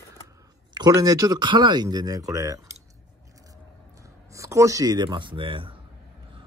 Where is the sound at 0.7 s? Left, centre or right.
Centre.